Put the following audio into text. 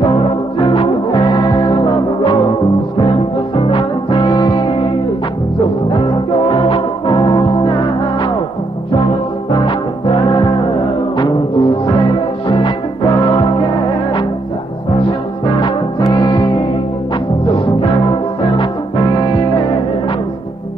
Going to hell of a road, scream personalities. So let's go on the fools now. Join us back and down. Say shame and podcast, satisfaction's guaranteed. So come on, send some feelings.